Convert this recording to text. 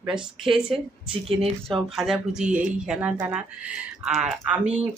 ব্যাস খেয়েছে চিকেনের সব ভাজাভুজি এই হেনা দানা। আর আমি